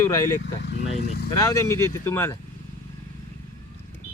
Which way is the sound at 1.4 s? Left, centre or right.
Centre.